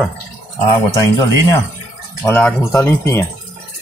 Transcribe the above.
A água tá indo ali, né? Olha, a água tá limpinha.